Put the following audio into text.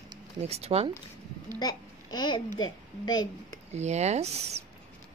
Next one. B ed bed. Yes.